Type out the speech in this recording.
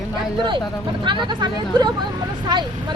মানে থানার কাছে আমি দূরে মানে চাই। মানে।